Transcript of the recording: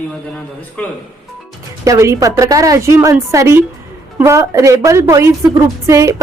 निवेदनाद्वारे कळवले. यावेळी पत्रकार अजीम अन्सारी व रेबल बॉईज ग्रुपचे.